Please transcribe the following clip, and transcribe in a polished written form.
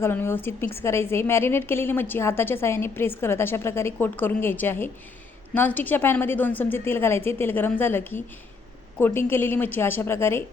घालून व्यवस्थित मिक्स करायचे. मॅरिनेट केलेली मच्छी हाताच्या साहाय्याने प्रेस करत अशा प्रकारे कोट करून घ्यायची आहे. नॉनस्टिकच्या पॅनमध्ये 2 चमचे तेल घालायचे. तेल गरम झालं की कोटिंग केलेली मच्छी अशा प्रकारे.